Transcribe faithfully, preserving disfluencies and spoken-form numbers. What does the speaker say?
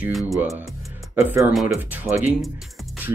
Do uh, a fair amount of tugging to